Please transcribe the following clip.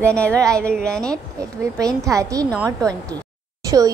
Whenever I will run it, it will print 30, not 20. Show